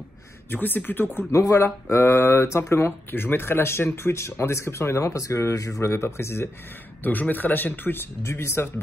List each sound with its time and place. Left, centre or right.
0.5 s a man's voice: left
1.3 s speech: left
1.6 s speech: left
3.1 s speech: left
7.0 s a man's voice: left